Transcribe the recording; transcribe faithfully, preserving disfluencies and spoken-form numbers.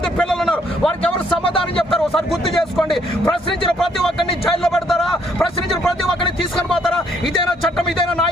పిల్లలు ఉన్నారు. వారికి ఎవరు సమాధానం చెప్తారు? ఒకసారి గుర్తు చేసుకోండి. ప్రశ్నించిన ప్రతి ఒక్కరిని జైల్లో పెడతారా? ప్రశ్నించిన ప్రతి ఒక్కరిని తీసుకొని పోతారా? ఇదేనా చట్టం? ఇదేనా?